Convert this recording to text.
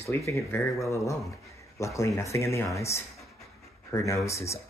Leaving it very well alone. Luckily, nothing in the eyes. Her nose is